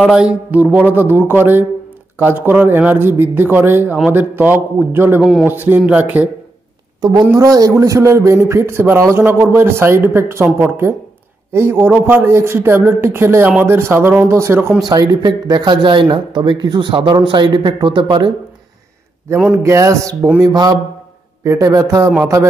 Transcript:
বাড়ায়, দুর্বলতা দূর করে, কাজ করার এনার্জি বৃদ্ধি করে, আমাদের ত্বক উজ্জ্বল এবং মসৃণ রাখে। তো বন্ধুরা, এগুলি ছিল এর বেনিফিটস। এবার আলোচনা করবো এর সাইড এফেক্ট সম্পর্কে। এই ওরোফার এক্সটি ট্যাবলেটটি খেলে আমাদের সাধারণত সেরকম সাইড ইফেক্ট দেখা যায় না, তবে কিছু সাধারণ সাইড ইফেক্ট হতে পারে, যেমন গ্যাস, বমি ভাব, পেটে ব্যথা, মাথা।